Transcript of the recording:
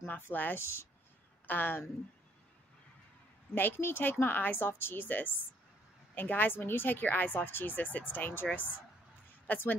My flesh. Make me take my eyes off Jesus. And guys, when you take your eyes off Jesus, it's dangerous. That's when